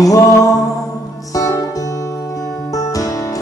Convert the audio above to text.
Once.